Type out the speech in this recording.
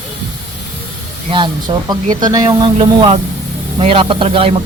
Yan. So pag ito na yung lumuwag, mahirapan talaga kayo.